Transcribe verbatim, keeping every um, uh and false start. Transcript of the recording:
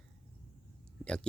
เดี๋ยว